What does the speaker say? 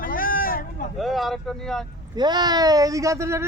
আরেকটা নিয়ে আয়। এদিকে।